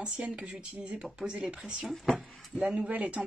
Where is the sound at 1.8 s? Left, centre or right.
Centre.